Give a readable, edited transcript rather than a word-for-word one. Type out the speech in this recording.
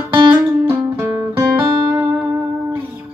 (no speech)